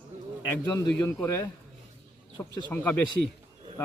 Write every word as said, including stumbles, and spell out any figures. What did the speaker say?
একজন দুইজন করে সবচেয়ে সংখ্যা বেশি।